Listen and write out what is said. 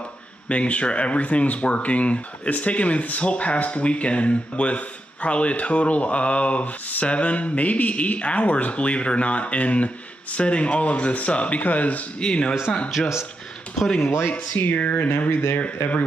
Making sure everything's working. It's taken me this whole past weekend with probably a total of 7, maybe 8 hours, believe it or not, in setting all of this up, because, you know, it's not just putting lights here and everywhere.